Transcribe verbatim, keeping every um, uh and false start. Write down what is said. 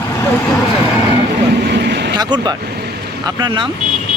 ঠাকুরপাড়। আপনার নাম?